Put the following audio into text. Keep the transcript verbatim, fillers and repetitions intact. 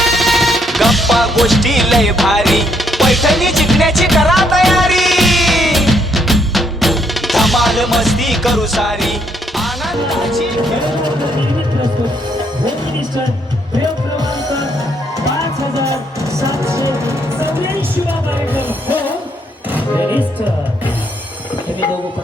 गप्पा गोष्टी लय भारी, पैठणी जिंकण्याची करा तयारी. धमाल मस्ती करू सारी, आनंदाची. निर्मित प्रस्तुत होम मिनिस्टर, प्रयोग क्रमांक पाच हजार सातशे चौऱ्याऐंशी वा कार्यक्रम होम मिनिस्टर. तुम्ही दोघं.